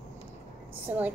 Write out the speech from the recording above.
So like.